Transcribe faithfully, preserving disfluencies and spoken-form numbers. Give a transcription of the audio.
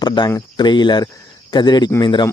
Tank, trailer, கதிரடிக்கும் இயந்திரம்.